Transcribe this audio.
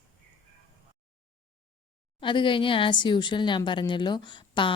അത് കഴിഞ്ഞ് as usual ഞാൻ പറഞ്ഞല്ലോ.